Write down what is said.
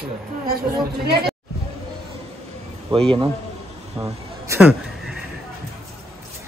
वही है ना? हाँ।